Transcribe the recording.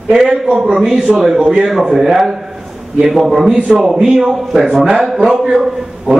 El compromiso del gobierno federal y el compromiso mío, personal, propio, con